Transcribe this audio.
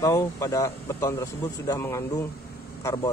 Atau pada beton tersebut sudah mengandung karbon.